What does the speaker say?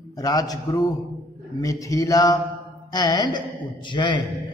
Rajgruh, Mithila and Ujjain.